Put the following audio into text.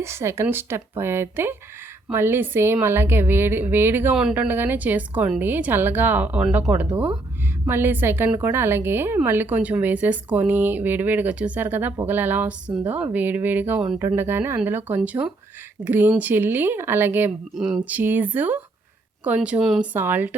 Second step అయితే మళ్ళీ same అలాగే వేడి వేడిగా ఉంటుండగానే చేసుకోండి, చల్లగా ఉండకూడదు. మళ్ళీ సెకండ్ కూడా అలాగే మళ్ళీ కొంచెం వేసేసుకొని వేడివేడిగా చూసారు కదా పొగలు ఎలా వస్తుందో, వేడివేడిగా ఉంటుండగానే అందులో కొంచెం గ్రీన్ చిల్లీ, అలాగే చీజు, కొంచెం సాల్ట్.